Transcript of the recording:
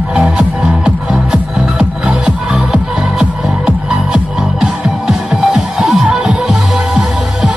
(no speech)